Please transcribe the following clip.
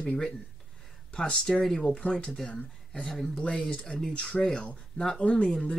Be written. Posterity will point to them as having blazed a new trail, not only in